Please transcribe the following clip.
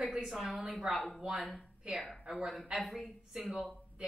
Quickly, so I only brought one pair. I wore them every single day.